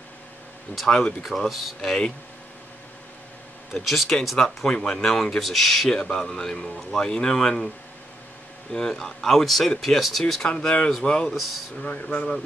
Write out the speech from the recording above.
Entirely because, A, they're just getting to that point where no one gives a shit about them anymore. Like, you know when, you know, I would say the PS2 is kind of there as well. This right about.